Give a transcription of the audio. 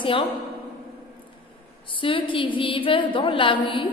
Ceux qui vivent dans la rue.